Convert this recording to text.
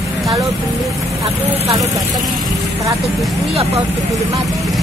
Kalau beli aku kalau datang 100 biji apa 75 itu.